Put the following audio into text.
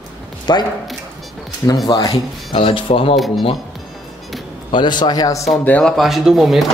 Vai? Não vai. Tá lá de forma alguma. Olha só a reação dela a partir do momento.